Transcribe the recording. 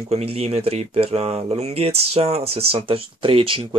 mm per la lunghezza, 63,5